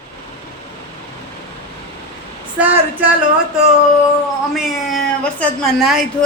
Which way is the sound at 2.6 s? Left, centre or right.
Centre.